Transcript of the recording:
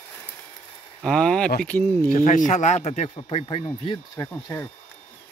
Ah, é pequenininho. Você faz salada, põe num vidro, você vai conserva.